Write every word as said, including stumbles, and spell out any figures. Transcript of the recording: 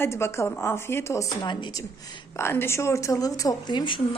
Hadi bakalım, afiyet olsun anneciğim. Ben de şu ortalığı toplayayım. Şunları.